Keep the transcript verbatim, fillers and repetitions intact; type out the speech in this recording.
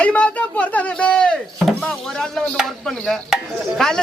தை மாசம் பிறந்ததுமே. அம்மா, ஒரு ஆள்ல வந்து ஒர்க் பண்ணுங்க. காலைல.